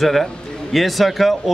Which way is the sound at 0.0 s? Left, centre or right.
Centre.